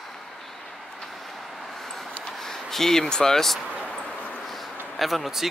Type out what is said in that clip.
Hier ebenfalls einfach nur